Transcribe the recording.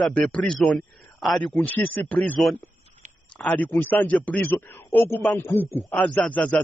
Bay Prison, ali ku Ntchisi Prison, ali ku Nsanje Prison, okuba nkhuku azazaza.